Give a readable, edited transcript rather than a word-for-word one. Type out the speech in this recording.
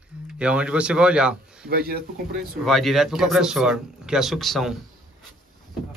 É onde você vai olhar. Vai direto pro compressor. Vai direto pro compressor, que é a sucção.